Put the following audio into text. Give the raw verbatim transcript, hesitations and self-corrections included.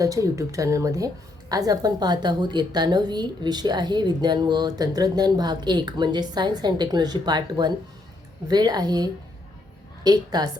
YouTube चॅनलमध्ये आज आपण पाहत आहोत इयत्ता नववी, विषय आहे विज्ञान व तंत्रज्ञान भाग एक, म्हणजे Science and Technology part one. वेळ आहे एक तास.